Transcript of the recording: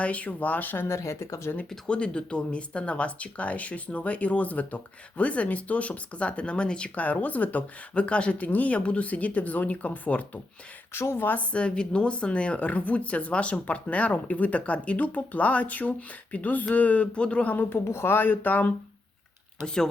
Що ваша енергетика вже не підходить до того міста, на вас чекає щось нове і розвиток. Ви замість того, щоб сказати, на мене чекає розвиток, ви кажете, ні, я буду сидіти в зоні комфорту. Якщо у вас відносини рвуться з вашим партнером, і ви така, іду поплачу, піду з подругами побухаю там, ось.